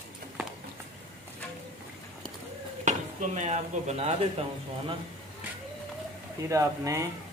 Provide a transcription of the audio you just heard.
इसको मैं आपको बना देता हूँ सोना, फिर आपने।